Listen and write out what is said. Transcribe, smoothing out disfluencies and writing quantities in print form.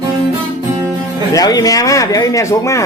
เดี๋ยวอีแม่มาเดี๋ยวอีแม่สุกมา